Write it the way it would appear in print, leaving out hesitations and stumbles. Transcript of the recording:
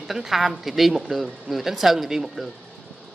Tánh tham thì đi một đường, người tánh sân thì đi một đường.